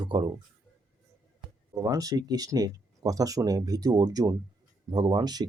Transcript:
করো। ভগবান শ্রীকৃষ্ণের কথা শুনে ভীতু অর্জুন ভগবান শ্রী।